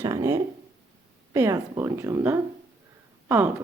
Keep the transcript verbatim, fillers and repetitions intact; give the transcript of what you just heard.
Tane beyaz boncuğumdan aldım.